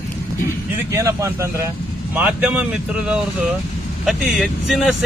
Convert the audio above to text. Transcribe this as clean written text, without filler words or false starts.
ಇದಕ್ಕೇನಪ್ಪಾ ಅಂತಂದ್ರೆ ಮಾಧ್ಯಮ ಮಿತ್ರದವ್ರದ್ದು ಅತಿ ಹೆಚ್ಚಿನ.